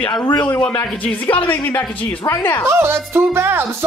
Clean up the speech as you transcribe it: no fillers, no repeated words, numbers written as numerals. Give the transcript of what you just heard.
I really want mac and cheese. You got to make me mac and cheese right now. No, that's too bad. I'm